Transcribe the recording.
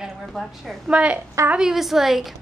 Gotta wear a black shirt. My Abby was like,